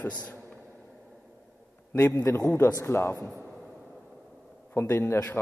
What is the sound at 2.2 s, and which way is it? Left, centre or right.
A man's voice, left.